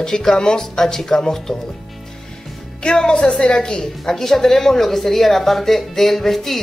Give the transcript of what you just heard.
Achicamos, achicamos todo. ¿Qué vamos a hacer aquí? Aquí ya tenemos lo que sería la parte del vestido.